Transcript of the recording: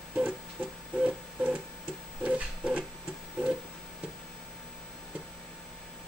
(no speech)